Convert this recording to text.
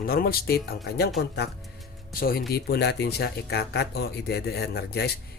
Normal state ang kanyang contact, so hindi po natin siya ika-cut o i-de-energize.